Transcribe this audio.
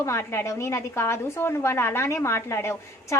మాట్లాడావు, నేను అది కాదు, సో నువ్వు అలానే మాట్లాడావు.